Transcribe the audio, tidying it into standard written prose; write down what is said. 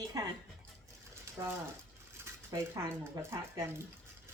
นี่ค่ะ ก็ ไปทานหมูกระทะกัน